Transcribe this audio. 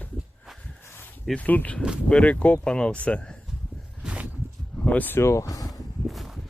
І тут перекопано все. Ось о.